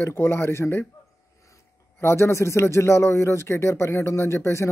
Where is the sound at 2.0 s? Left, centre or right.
Left.